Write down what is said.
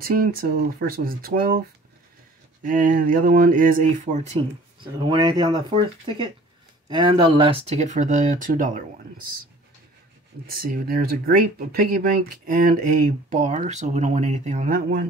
So the first one's a 12, and the other one is a 14. So I don't want anything on the fourth ticket, and the last ticket for the $2 ones. Let's see, there's a grape, a piggy bank, and a bar, so we don't want anything on that one.